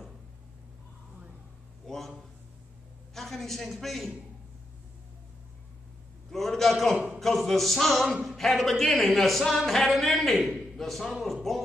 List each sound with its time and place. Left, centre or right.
1.9 s a sound: centre
3.2 s a man's voice: centre
6.3 s a man's voice: centre